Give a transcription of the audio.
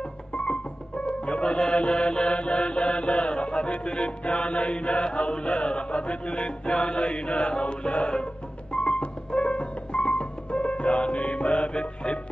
يابا لا لا لا لا لا لا، رح بترد علينا أو لا، رح بترد علينا أو لا، يعني ما بتحب.